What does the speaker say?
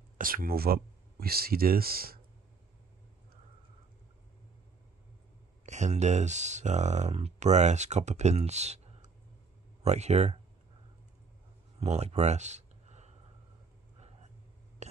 As we move up, we see this, and there's brass copper pins right here, more like brass.